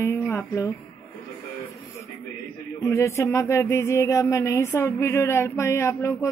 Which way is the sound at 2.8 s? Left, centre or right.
Left.